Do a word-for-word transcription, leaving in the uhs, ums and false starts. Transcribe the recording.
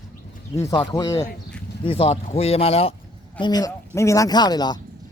รีสอร์ทครูเอ รีสอร์ทครูเอมาแล้ว ไม่มีไม่มีร้านข้าวเลยเหรอ?